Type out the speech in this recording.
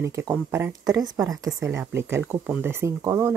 Tiene que comprar 3 para que se le aplique el cupón de $5.